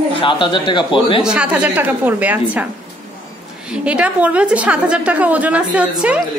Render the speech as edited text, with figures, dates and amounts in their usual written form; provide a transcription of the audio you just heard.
7,000 টাকা পড়বে। 7,000 টাকা পড়বে। আচ্ছা, এটা পড়বে হচ্ছে 7,000 টাকা, ওজন আছে হচ্ছে।